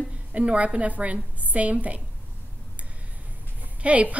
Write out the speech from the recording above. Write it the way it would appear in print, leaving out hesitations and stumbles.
and norepinephrine, same thing. Okay,